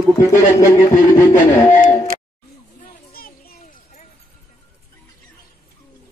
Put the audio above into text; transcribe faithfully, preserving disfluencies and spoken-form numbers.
పెద్దలందరికీ పేరు పేరున.